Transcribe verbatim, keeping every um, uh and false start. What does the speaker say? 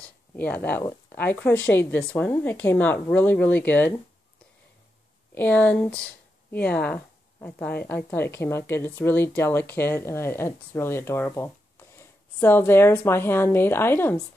yeah, that I crocheted this one. It came out really, really good. And yeah, I thought I thought it came out good. It's really delicate and I, it's really adorable. So there's my handmade items.